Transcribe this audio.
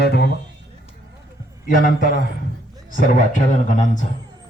बाबा. यानंतर सर्व आचार्यगणांचं.